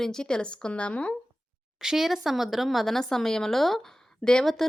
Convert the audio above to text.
గురించి తెలుసుకుందాము. క్షీర సముద్రం మదన సమయంలో దేవతలు.